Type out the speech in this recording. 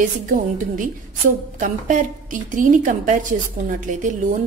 బేసిక్గా ఉంటుంది. సో ఈ త్రీని కంపేర్ చేసుకున్నట్లయితే లోన్